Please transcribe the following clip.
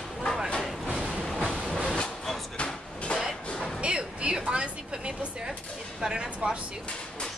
What was it? Oh, it's good. What? Ew, do you honestly put maple syrup in butternut squash soup?